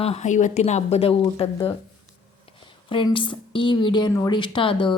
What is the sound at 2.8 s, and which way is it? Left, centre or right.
Speech, left.